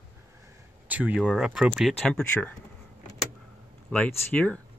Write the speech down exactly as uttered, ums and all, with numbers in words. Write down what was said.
to your appropriate temperature. Lights here.